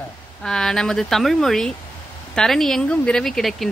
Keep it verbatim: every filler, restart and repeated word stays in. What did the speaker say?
நமது தமிழ்மொழி தரணி எங்கும் விரவி கிடக்கின்ற.